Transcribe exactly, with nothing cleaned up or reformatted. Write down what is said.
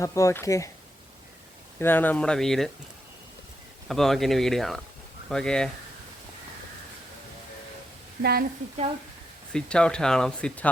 അപ്പോൾ ഓക്കെ, ഇതാണ് നമ്മുടെ വീട്. അപ്പോൾ നമുക്കിനി വീട് കാണാം. ഓക്കെ. ഇതാണ് sit out. Sit out കാണാം, സിറ്റ്.